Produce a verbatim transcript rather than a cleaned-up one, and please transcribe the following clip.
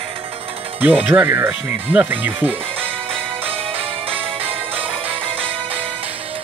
Your Dragon Rush means nothing, you fool.